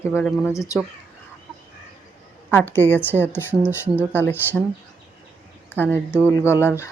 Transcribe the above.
একেবারে মনে হচ্ছে চোখ আটকে গেছে, এত সুন্দর সুন্দর কালেকশন। কানের দুল, গলার।